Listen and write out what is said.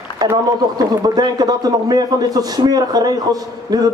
En dan nog toch bedenken dat er nog meer van dit soort smerige regels nu de